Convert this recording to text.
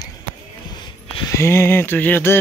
हे तुझे.